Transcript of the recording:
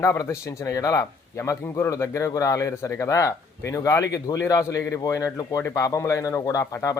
ప్రతిష్ఠించిన ఎడల యమకింకురులు దగ్గరకు రాలేరు సరికదా, పెనుగాలికి ధూళిరాసులు ఎగిరిపోయినట్లు కోటి పాపములైనను కూడా.